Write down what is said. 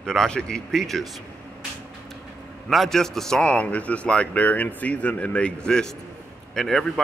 That I should eat peaches. Not just the song, it's just like they're in season and they exist. And everybody.